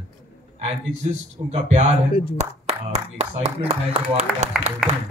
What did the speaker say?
And it's just उनका प्यार है, एक्साइटमेंट है जब वो आके आपसे मिलते हैं।